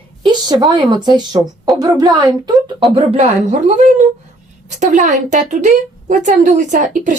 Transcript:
І зшиваємо цей шов. Обробляємо тут, обробляємо горловину, вставляємо те туди, лицем до лиця і пришиваємо.